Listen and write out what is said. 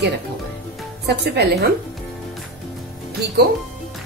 के रखा हुआ है। सबसे पहले हम घी को